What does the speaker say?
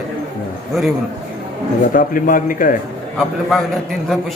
घरी येऊन. मग आता आपली मागणी काय आहे? आपल्या मागण्या त्यांचा.